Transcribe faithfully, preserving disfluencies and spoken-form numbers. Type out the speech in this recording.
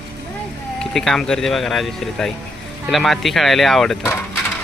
किती काम करते बघा राजेश्री ताई. तिला माती खेळायला आवडतं.